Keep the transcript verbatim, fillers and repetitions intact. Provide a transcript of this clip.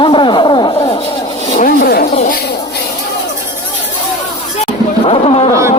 மூன்று மூன்று. அடுத்த மாடு.